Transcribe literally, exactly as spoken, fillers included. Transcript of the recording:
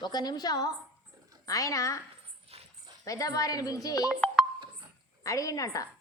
ఒక నిమిషం ఆయన పెద్ద భార్యను పిలిచి అడిగిండంట.